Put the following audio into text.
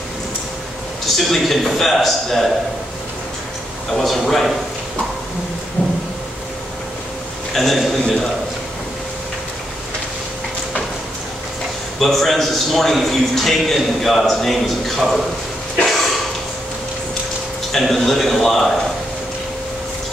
To simply confess that I wasn't right and then clean it up. But friends, this morning, if you've taken God's name as a cover and been living a lie,